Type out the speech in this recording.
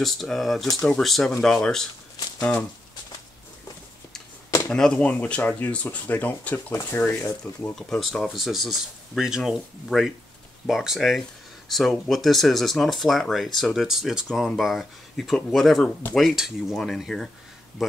Just over $7. Another one which I've used, which they don't typically carry at the local post offices, is regional rate box A. So what this is, it's not a flat rate, so it's gone by, you put whatever weight you want in here, but